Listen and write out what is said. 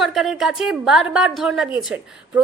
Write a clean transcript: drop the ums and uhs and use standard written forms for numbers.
সরকারের কাছে বারবার ধর্ণা দিয়েছেন।